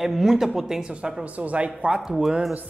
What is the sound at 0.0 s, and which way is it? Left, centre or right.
Speech, centre.